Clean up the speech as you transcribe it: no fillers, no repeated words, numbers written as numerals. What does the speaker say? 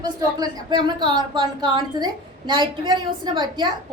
ഇപ്പോൾ സ്റ്റോക്കിൽ അപ്പോൾ നമ്മൾ കാണിച്ചത് നൈറ്റ് വെയർ യൂസിന് പറ്റിയ.